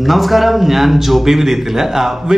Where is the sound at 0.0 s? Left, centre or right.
Centre.